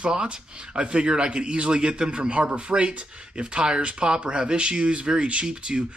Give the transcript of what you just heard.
Thought. I figured I could easily get them from Harbor Freight if tires pop or have issues. Very cheap to